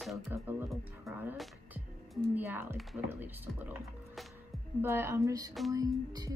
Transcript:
Soak up a little product. Yeah, like literally just a little. But I'm just going to